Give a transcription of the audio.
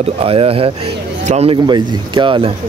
आया है। अस्सलाम वालेकुम भाई जी, क्या हाल है?